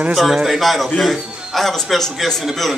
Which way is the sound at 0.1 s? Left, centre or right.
Centre.